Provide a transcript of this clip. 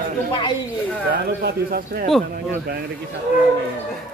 Jangan lupa di subscribe channelnya Bang Riki Satrio nih.